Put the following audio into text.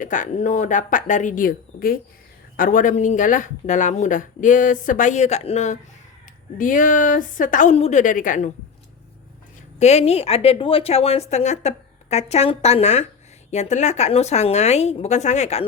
Kak Noh dapat dari dia. Okey. Arwah dah meninggal lah. Dah lama dah. Dia sebaya Kak Noh. Dia setahun muda dari Kak Noh. Okey, ni ada 2 cawan setengah kacang tanah yang telah Kak Noh sangai. Bukan sangai, Kak Noh.